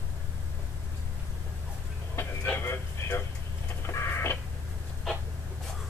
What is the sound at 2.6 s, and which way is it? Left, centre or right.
Vehicle, left.